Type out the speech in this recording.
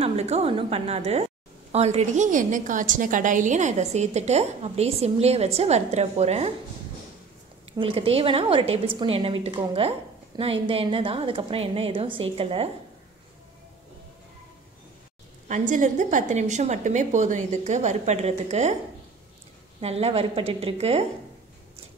நம்மளுக்கு ஒன்றும் பண்ணாது. ஆல்ரெடி எண்ணெய் காய்ச்சின கடாயிலேயே நான் இதை சேர்த்துட்டு அப்படியே சிம்லேயே வச்சு வறுத்துற போகிறேன். உங்களுக்கு தேவைன்னா ஒரு டேபிள் ஸ்பூன் எண்ணெய் விட்டுக்கோங்க. நான் இந்த எண்ணெய் தான், அதுக்கப்புறம் எண்ணெய் எதுவும் சேர்க்கலை. 5லேருந்து 10 நிமிஷம் மட்டுமே போதும் இதுக்கு வறுபடுறதுக்கு. நல்லா வறுபட்டுருக்கு.